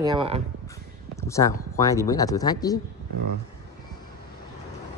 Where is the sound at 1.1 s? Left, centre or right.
Centre.